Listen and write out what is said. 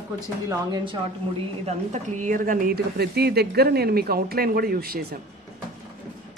వచ్చింది, long and short ముడి, ఇదంతా క్లియర్గా నీట్గా ప్రతి దగ్గర నేను మీకు అవుట్లైన్ కూడా యూజ్ చేశాను.